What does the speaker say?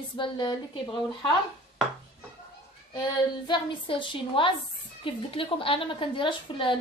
بالنسبة اللي كيبغيو الحار. ال vermicelle chinoise كيف قلت لكم أنا ما كنديرهاش في.